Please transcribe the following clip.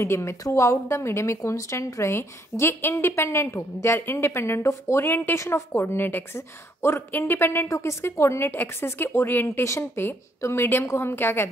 Medium में, throughout the medium में constant रहे, ये इंडिपेंडेंट हो, they are independent of orientation of coordinate axis, और इंडिपेंडेंट हो किसके, कोऑर्डिनेट एक्सिस के ओरिएंटेशन पे, तो मीडियम को हम क्या कहते